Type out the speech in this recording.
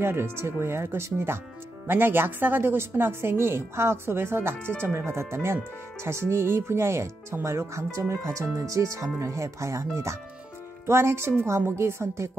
분야를 재고해야 할 것입니다. 만약 약사가 되고 싶은 학생이 화학 수업에서 낙제점을 받았다면 자신이 이 분야에 정말로 강점을 가졌는지 자문을 해봐야 합니다. 또한 핵심 과목이 선택